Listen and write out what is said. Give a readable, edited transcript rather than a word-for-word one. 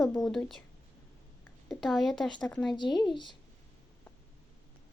Будуть. Та, я теж так надіюсь.